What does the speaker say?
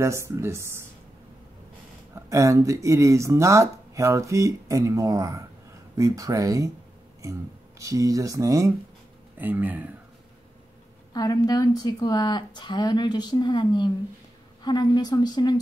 Carelessness, and it is not healthy anymore. We pray in Jesus' name. Amen. 아름다운 지구와 자연을 주신 하나님, 하나님의 솜씨는.